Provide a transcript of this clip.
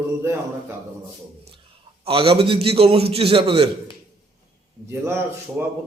অনুযায়ী আমরা কাজ আমরা করব। আগামী দিন কি কর্মসূচি আছে আপনাদের? জেলার সভাপতি।